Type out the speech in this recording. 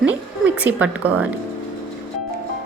Mixie పట్టుకోవాలి.